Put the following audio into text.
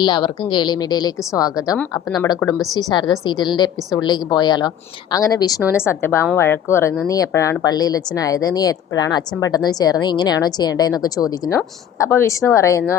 എല്ലാവർക്കും കേളി മീഡിയയിലേക്ക് സ്വാഗതം. അപ്പം നമ്മുടെ കുടുംബശ്രീ ശാരദ സീരിയലിന്റെ എപ്പിസോഡിലേക്ക് പോയാലോ. അങ്ങനെ വിഷ്ണുവിനെ സത്യഭാമ വഴക്ക് പറയുന്നു. നീ എപ്പോഴാണ് പള്ളിയിൽ അച്ഛനായത്, നീ എപ്പോഴാണ് അച്ഛൻ പെട്ടെന്ന് ചേർന്ന്, ഇങ്ങനെയാണോ ചെയ്യേണ്ടതെന്നൊക്കെ ചോദിക്കുന്നു. അപ്പോൾ വിഷ്ണു പറയുന്നു,